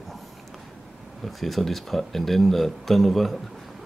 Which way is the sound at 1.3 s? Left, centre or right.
Centre.